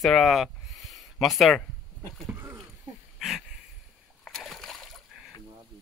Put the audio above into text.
Master.